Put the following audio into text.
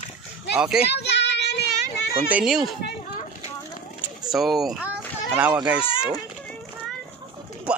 Okay. Continue. So, tanawa guys. So,